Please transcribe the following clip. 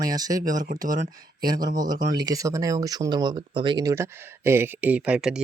অনায়াসে ব্যবহার করতে পারবেন। এখানে কোনো প্রকার কোনো লিকেজ হবে না এবং সুন্দরভাবে কিন্তু এটা এই পাইপটা দিয়ে।